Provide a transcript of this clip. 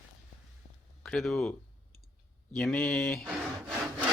그래도 얘네.